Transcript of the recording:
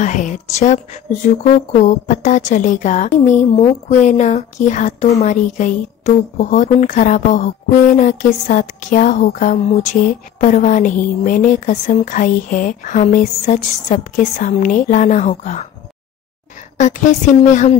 है। जब जुको को पता चलेगा मैं मोकुएना की हाथों मारी गई तो बहुत खून खराबा हो। कुएना के साथ क्या होगा मुझे परवाह नहीं, मैंने कसम खाई है, हमें सच सबके सामने लाना होगा। अगले सीन में हम